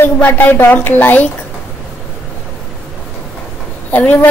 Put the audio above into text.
But I don't like. Everybody.